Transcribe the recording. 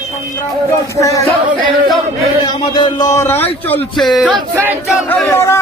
সংগ্রাম চলছে, আমাদের লড়াই চলছে।